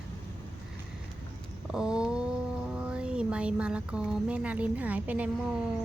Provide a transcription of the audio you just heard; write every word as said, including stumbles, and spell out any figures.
โอ้ยใบมะละกอแม่นารินหายไปไหนหม